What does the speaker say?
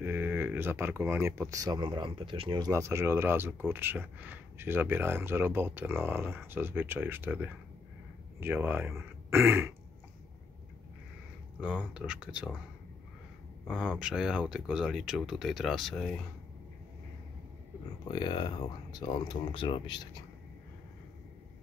Zaparkowanie pod samą rampę też nie oznacza, że od razu, kurczę, się zabierają za robotę, no ale zazwyczaj już wtedy działają. No, troszkę co. Aha, przejechał, tylko zaliczył tutaj trasę i pojechał. Co on tu mógł zrobić takim?